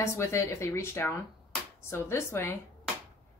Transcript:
Mess with it if they reach down. So this way,